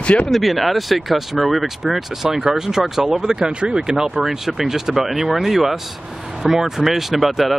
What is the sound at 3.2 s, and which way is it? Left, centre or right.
Speech, centre.